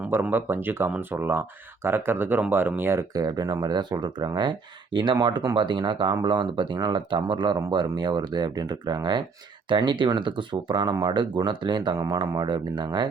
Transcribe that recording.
ரொம்ப ரொம்ப பஞ்சு காம்புன்னு சொல்லலாம். கறக்கிறதுக்கு ரொம்ப அருமையாக இருக்குது அப்படின்ற மாதிரி தான் சொல்லியிருக்கிறாங்க. இந்த மாட்டுக்கும் பார்த்தீங்கன்னா காம்புலாம் வந்து பார்த்திங்கன்னா நல்லா தமர்லாம் ரொம்ப அருமையாக வருது அப்படின்னு இருக்கிறாங்க. தண்ணி தீவனத்துக்கு சூப்பரான மாடு, குணத்துலேயும் தங்கமான மாடு அப்படின்னாங்க.